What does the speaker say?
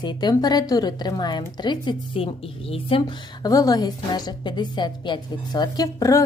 Температуру тримаємо 37,8, вологість в межах 55%.